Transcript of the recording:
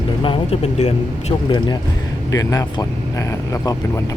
โดยมากก็จะเป็นเดือนช่วงเดือนเนี้ยเดือนหน้าฝนนะฮะแล้วก็เป็นวัน